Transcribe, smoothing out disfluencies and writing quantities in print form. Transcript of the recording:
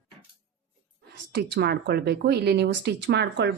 Stitch ಮಾಡ್ಕೊಳ್ಬೇಕು. ಇಲ್ಲಿ ನೀವು ಸ್ಟಿಚ್.